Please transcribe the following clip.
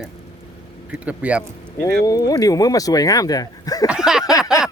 พริกกระเปียบ โอ้ นิ้วมือมาสวยงามแท้